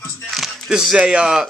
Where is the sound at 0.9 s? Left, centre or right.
Centre.